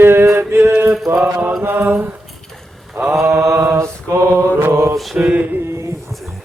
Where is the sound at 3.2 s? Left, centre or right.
Right.